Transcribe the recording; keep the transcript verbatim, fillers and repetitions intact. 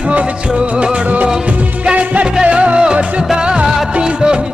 हो विछोड़ो, कंहिं त चयो जुदा थींदो।